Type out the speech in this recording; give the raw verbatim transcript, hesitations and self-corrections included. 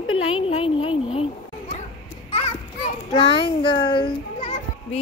Line line line line. Triangle.